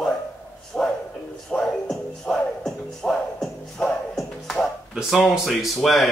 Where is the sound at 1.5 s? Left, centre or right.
Centre.